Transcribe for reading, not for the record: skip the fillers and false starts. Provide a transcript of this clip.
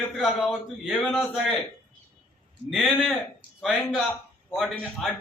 కావచ్చు, ఏమైనా సరే నేనే స్వయంగా వాటిని.